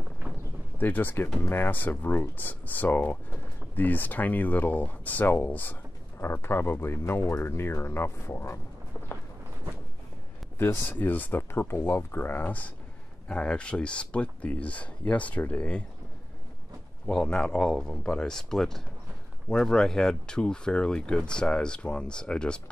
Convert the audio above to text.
They just get massive roots, so these tiny little cells are probably nowhere near enough for them. This is the purple lovegrass. I actually split these yesterday. Well, not all of them, but I split wherever I had two fairly good sized ones. I just